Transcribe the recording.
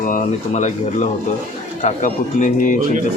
तुम्हाला घेरलं होतं. काका पुतणेही तुमच्या.